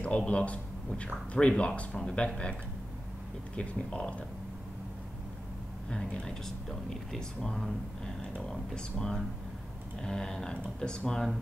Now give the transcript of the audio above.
All blocks, which are 3 blocks from the backpack, it gives me all of them. And again, I just don't need this one, and I don't want this one, and I want this one.